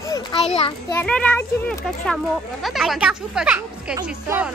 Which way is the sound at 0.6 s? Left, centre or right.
Centre.